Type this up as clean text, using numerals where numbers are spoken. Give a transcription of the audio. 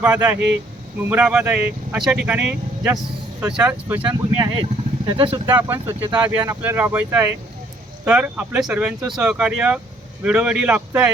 आहे, मुमराबाद आहे, अशा ठिकाणी ज्या स्मशानभूमी आहेत त्याचंसुद्धा आपण स्वच्छता अभियान आपल्याला राबवायचं आहे. तर आपल्या सर्वांचं सहकार्य वेळोवेळी लागतं आहे.